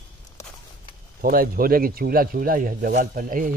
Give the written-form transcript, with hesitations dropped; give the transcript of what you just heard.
थोड़ा झोले की चूल्हा चूल्हा यह दीवार पर नहीं।